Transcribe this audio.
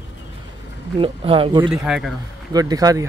हाँ गुड, ये दिखाया करो। गुड, दिखा दिया।